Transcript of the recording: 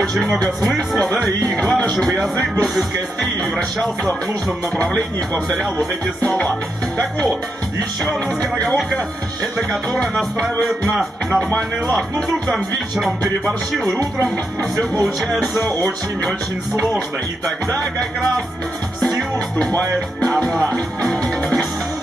Очень много смысла, да, и главное, чтобы язык был без костей и вращался в нужном направлении и повторял вот эти слова. Так вот, еще одна скороговорка, это которая настраивает на нормальный лад. Ну, вдруг там вечером переборщил, и утром все получается очень-очень сложно. И тогда как раз в силу вступает она.